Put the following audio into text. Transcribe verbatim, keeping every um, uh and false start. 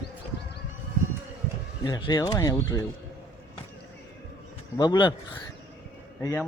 એટલે છે હો, અહીંયા ઉતરે એવું. બાબુલાલ અહીંયા.